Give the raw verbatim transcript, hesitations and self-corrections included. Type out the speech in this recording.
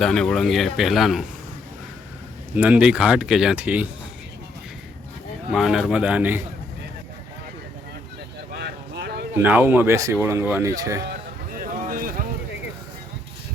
નર્મદાને ઓળંગીએ પહેલાંનું નંદી ઘાટ કે જ્યાંથી મા નર્મદાને નાવમાં બેસી ઓળંગવાની છે.